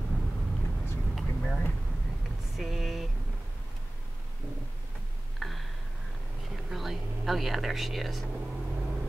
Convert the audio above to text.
See the Queen Mary? I can see. Can't really. Oh yeah, there she is.